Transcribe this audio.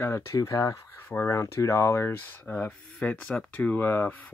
Got a 2-pack for around $2. Fits up to